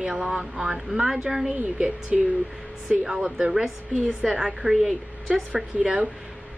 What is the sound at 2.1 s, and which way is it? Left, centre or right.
A woman's voice, right.